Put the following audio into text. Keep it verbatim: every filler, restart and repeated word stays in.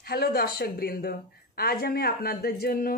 Hello দর্শকবৃন্দ, আজ আমি আপনাদের জন্য।